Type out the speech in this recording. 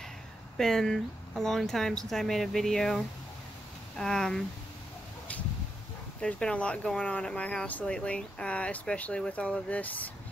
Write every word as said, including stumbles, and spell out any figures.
Been a long time since I made a video. Um, there's been a lot going on at my house lately, uh, especially with all of this.